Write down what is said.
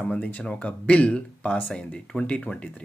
సంబంధించిన ఒక bill pass అయింది 2023.